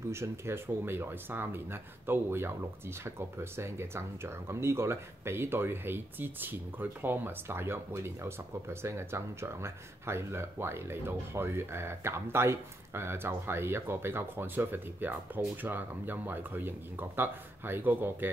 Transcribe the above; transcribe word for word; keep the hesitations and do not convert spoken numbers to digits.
Distribution cash flow 未來三年咧都會有六至七個 percent 嘅增長。咁呢個咧比對起之前佢 promise 大約每年有十個 percent 嘅增長咧，係略為嚟到去誒、減低。誒、就係、是、一個比較 conservative 嘅 approach 啦。咁因為佢仍然覺得喺嗰個嘅。